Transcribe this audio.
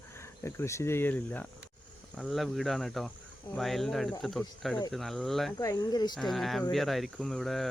കൃഷി ചെയ്യലില്ല. നല്ല വീടാണ് കേട്ടോ. വയലിന്റെ അടുത്ത് തൊട്ടടുത്ത് നല്ല ഭയങ്കര ഇഷ്ടം. ആംബിയർ ആയിരിക്കും ഇവിടെ.